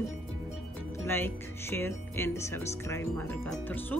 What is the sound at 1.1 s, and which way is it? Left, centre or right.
Speech, centre.